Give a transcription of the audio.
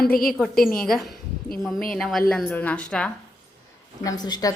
ಕೊಟ್ಟಿನಿ ಈಗ. ಈಗ ಮಮ್ಮಿ ನಾವು ಅಲ್ಲಂದ್ರು ನಾಷ್ಟ. ನಮ್ಮ ಸೃಷ್ಟ.